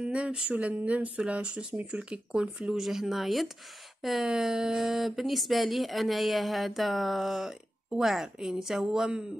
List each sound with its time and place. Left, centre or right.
0.0 s a sound: right
0.6 s speech: right
2.7 s speech: centre